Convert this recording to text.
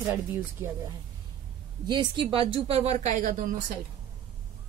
Thread भी use किया गया है। ये इसकी बाजू पर वर्क आएगा दोनों साइड।